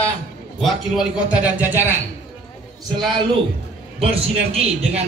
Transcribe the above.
Wakil Wali Kota dan jajaran selalu bersinergi dengan.